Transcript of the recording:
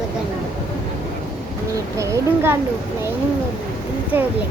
കണ്ടു. അങ്ങനെ ട്രെയിനും കണ്ടു, പ്ലെയിനും കണ്ടു.